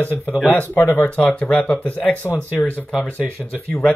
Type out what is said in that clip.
And for the last part of our talk, to wrap up this excellent series of conversations, a few